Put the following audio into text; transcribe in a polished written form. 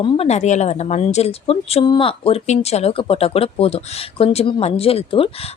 ரொம்ப நிறையலாம் வேண்டாம். மஞ்சள் ஸ்பூன் சும்மா ஒரு பிஞ்ச் அளவுக்கு போட்டால் கூட போதும். கொஞ்சமாக மஞ்சள் தூள்.